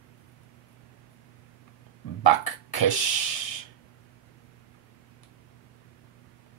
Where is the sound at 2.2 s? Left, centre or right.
Left.